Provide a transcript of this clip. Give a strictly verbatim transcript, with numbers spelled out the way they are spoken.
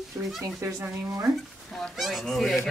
Do we think there's any more? We'll have to wait and see, I guess.